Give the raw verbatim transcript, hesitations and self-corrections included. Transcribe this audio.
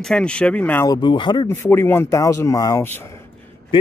ten Chevy Malibu, one hundred forty-one thousand miles.